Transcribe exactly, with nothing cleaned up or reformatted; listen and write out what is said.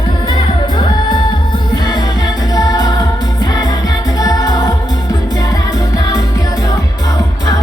사랑한다고 사랑한다고 문자라도 남겨줘. Oh, oh.